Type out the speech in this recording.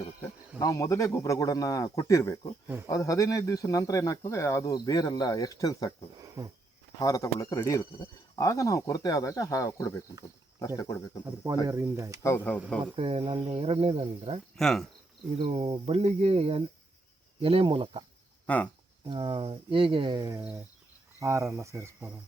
ಇರುತ್ತೆ. ನಾವು ಮೊದಲೇ ಗೊಬ್ಬರಗಳನ್ನ ಕೊಟ್ಟಿರಬೇಕು. ಅದು 15 ದಿವಸ ನಂತರ ಏನಾಗ್ತದೆ, ಅದು ಬೇರೆಲ್ಲ ಎಕ್ಸ್ಟೆನ್ಸ್ ಆಗ್ತದೆ, ಆಹಾರ ತಗೊಳ್ಳೋಕೆ ರೆಡಿ ಇರ್ತದೆ. ಆಗ ನಾವು ಕೊರತೆ ಆದಾಗ ಕೊಡಬೇಕಂಥದ್ದು ಅಷ್ಟೇ ಕೊಡಬೇಕಂತ. ಅದು ಪಾಲಿಯರ್ ಹಿಂದೆ ಆಯಿತು. ಹೌದು ಹೌದು ಹೌದು. ಮತ್ತು ನಂದು ಎರಡನೇದಂದರೆ, ಇದು ಬಳ್ಳಿಗೆ ಎಲೆ ಮೂಲಕ ಹೇಗೆ ಆಹಾರನ ಸೇರಿಸ್ಬೋದು?